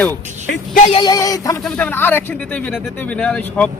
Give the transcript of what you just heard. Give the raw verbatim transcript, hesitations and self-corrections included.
এই এই এই, এই থামেন থামেন থামেন, আর অ্যাকশন দিতে হইবে না, দিতে হইবে না, আরে সব।